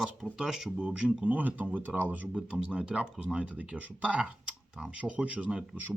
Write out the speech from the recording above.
Про те, щоб об жінку ноги там витирали, щоб там, знаєте, тряпку, знаєте, таке, що та, там, що хоче, знаєте, щоб.